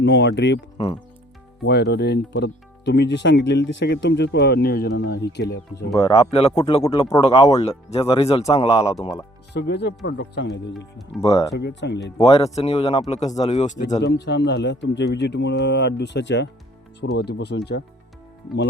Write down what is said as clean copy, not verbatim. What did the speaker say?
Nova drip, वायरो range, परत तुम्ही जी सांगितलेली ती सगळे तुमच्याच नियोजनानं हे केले आपण सगळं. बरं, आपल्याला कुठलं कुठलं प्रोडक्ट आवडलं ज्याचा रिझल्ट चांगला आला तुम्हाला? सगळेच प्रोडक्ट चांगले आहेत रिझल्टला. सगळेच चांगले आहेत. व्हायरसचं नियोजन आपलं कसं झालं, व्यवस्थित झालं? एकदम छान झालं. तुमच्या विजिटमुळं 8 दिवसाच्या सुरुवातीपासूनच्या मला.